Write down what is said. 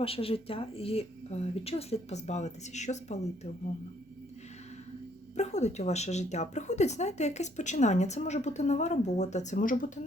Ваше життя і від чого слід позбавитися, що спалити умовно. Приходить у ваше життя, приходить, знаєте, якесь починання. Це може бути нова робота, це може бути